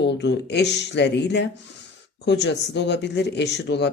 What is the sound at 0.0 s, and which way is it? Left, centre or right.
Speech, left.